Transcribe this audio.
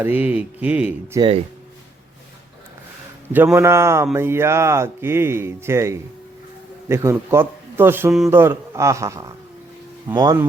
কি জয়, যমুনা মাইয়া কি জয়। দেখুন কত সুন্দর, আহা, মন।